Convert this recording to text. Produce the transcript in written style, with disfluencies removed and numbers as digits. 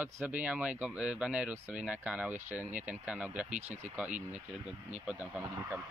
Od zrobienia mojego baneru sobie na kanał, jeszcze nie ten kanał graficzny, tylko inny, którego nie podam wam linka.